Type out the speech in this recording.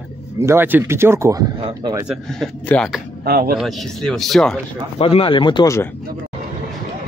Давайте пятерку. Давайте. Так. Вот. Давайте, счастливо. Все, погнали, мы тоже.